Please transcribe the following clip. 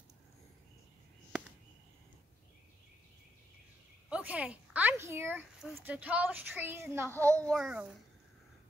Okay, I'm here with the tallest trees in the whole world.